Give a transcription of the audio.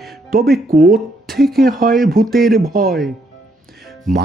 তবে থেকে হয় ভূতের ভয়?